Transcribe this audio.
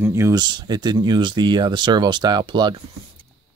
It didn't use the servo style plug.